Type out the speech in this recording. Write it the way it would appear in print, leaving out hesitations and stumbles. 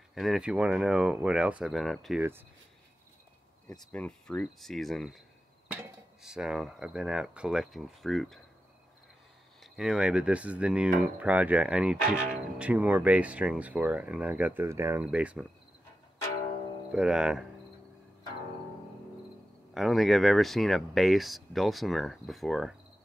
And then if you want to know what else I've been up to, it's been fruit season. So I've been out collecting fruit. Anyway, but this is the new project. I need two more bass strings for it, and I got those down in the basement. But I don't think I've ever seen a bass dulcimer before.